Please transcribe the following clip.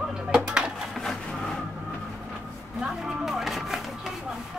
Not anymore. He threatened to kill you on.